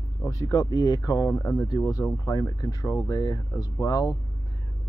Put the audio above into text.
Obviously you've got the aircon and the dual zone climate control there as well.